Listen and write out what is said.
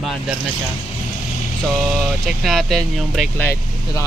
Under na siya. So, check natin yung brake light. Ito.